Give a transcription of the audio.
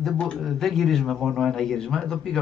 Δεν γυρίζουμε μόνο ένα γύρισμα. Εδώ πήγαμε.